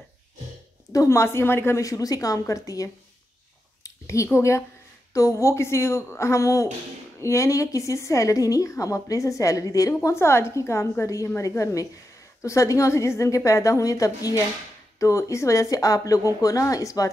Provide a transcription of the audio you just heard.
तो मासी हमारे घर में शुरू से काम करती है, ठीक हो गया। तो वो किसी, हम ये नहीं कि किसी से सैलरी नहीं, हम अपने से सैलरी दे रहे हैं। वो कौन सा आज की काम कर रही है हमारे घर में, तो सदियों से जिस दिन के पैदा हुई तब की है। तो इस वजह से आप लोगों को ना इस बात।